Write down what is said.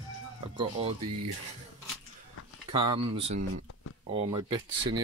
I've got all the cams and all my bits in here.